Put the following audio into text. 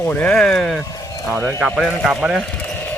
เนี่ยเอาเดินกลับมาเนี่ยเดินกลับมาเนี่ย